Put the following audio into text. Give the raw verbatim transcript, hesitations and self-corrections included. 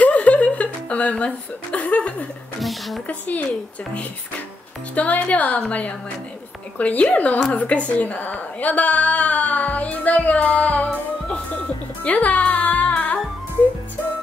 甘えます。なんか恥ずかしいじゃないですか。人前ではあんまり甘えないですね。これ言うのも恥ずかしいな。やだー、言いたくない。やだー、言っちゃう。